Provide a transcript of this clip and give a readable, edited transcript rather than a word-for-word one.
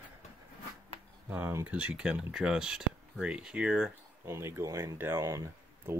Because you can adjust right here, only going down the